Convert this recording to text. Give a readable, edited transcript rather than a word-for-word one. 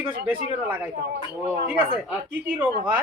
বেশি করে লাগাইতে হবে। ঠিক আছে? কি কি রোগ হয়?